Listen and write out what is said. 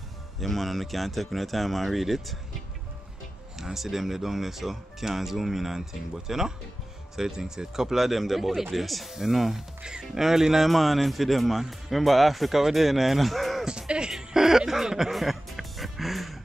Yeah man, and you can take your time and read it. And see them they down there, so can't zoom in and thing, but you know. So you think said couple of them they about the place. You know. Early in the morning for them, man. Remember Africa we there, you know.